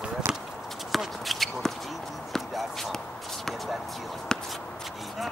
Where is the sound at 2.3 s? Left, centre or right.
Centre.